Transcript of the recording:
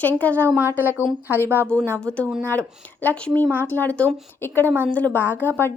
శంకర్రావు మాటలకు హరిబాబు నవ్వుతూ ఉన్నాడు. లక్ష్మి మాట్లాడుతూ ఇక్కడ మందులు బాగా.